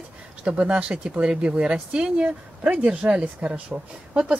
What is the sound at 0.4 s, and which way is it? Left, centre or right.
A woman's voice, right.